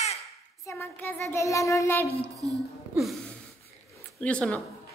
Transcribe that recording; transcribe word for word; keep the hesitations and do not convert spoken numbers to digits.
Siamo a casa della nonna Vicky. Io sono.